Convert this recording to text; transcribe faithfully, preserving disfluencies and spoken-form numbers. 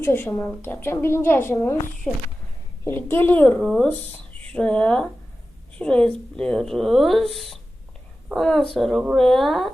Üç aşamalık yapacağım. Birinci aşamamız şu. Şöyle geliyoruz şuraya. Şuraya zıplıyoruz. Ondan sonra buraya.